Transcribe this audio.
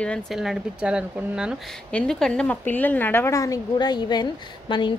Clearance sale నడిపించాలనుకుంటున్నాను. ఎందుకంటే మా పిల్లలు నడవడానికి కూడా ఈవెన్ మన.